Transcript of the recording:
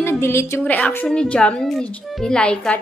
Na-delete yung reaction ni Jam, ni Laika.